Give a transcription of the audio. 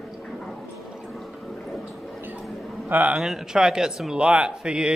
Alright, I'm going to try to get some light for you.